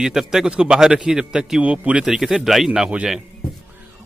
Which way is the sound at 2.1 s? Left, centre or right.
Centre.